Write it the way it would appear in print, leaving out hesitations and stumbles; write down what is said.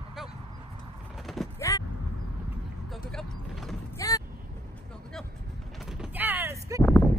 Go. Yeah. Go, go, go. Yeah. Go, go, go. Yes. Good.